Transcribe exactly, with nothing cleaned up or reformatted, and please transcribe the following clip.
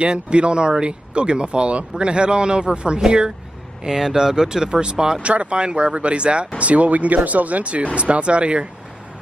Again, if you don't already, go give him a follow. We're gonna head on over from here and uh, go to the first spot, try to find where everybody's at, see what we can get ourselves into. Let's bounce out of here.